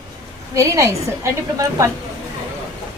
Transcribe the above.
Very nice. And ఇప్పుడు మనం